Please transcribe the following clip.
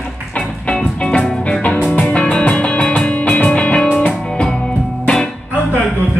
Antalko.